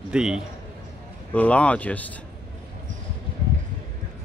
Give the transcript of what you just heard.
The largest.